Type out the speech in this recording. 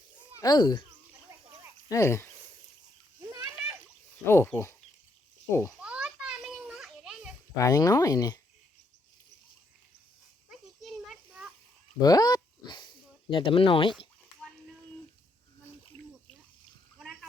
เออ เออ โอ้โห โอ้ โอ้ย ปลามันยังน้อยอยู่ได้นะ ปลายังน้อยนี่ มันสิกินหมดบ่? เบิด ย่านแต่มันน้อย วันหนึ่งมันกินหมดแล้ว วันนั้นเอ